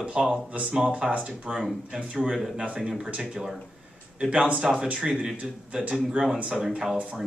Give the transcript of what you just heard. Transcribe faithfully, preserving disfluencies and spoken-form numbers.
The, pl- the small plastic broom and threw it at nothing in particular. It bounced off a tree that, it did, that didn't grow in Southern California.